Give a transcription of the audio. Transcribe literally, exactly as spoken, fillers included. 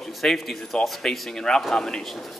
Safeties, it's all spacing and route combinations.